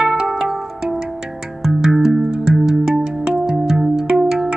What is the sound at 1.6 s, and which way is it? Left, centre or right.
Music, centre.